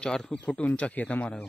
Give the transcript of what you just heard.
4 foot ऊंचा खेत हमारा।